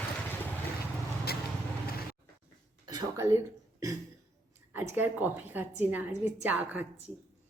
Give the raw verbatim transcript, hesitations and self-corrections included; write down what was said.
সকালের আজকে আর কফি খাচ্ছি না, আজকে চা খাচ্ছি।